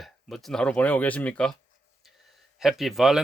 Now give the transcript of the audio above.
멋진 하루 보내고 계십니까? Happy.